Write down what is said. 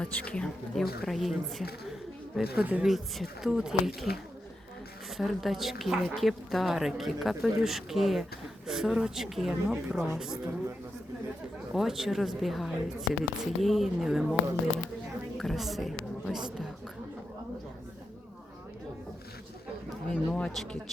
І українці. Ви подивіться, тут які сардачки, кептарики, капелюшки, сорочки, ну просто очі розбігаються від цієї невимовної краси. Ось так. Віночки.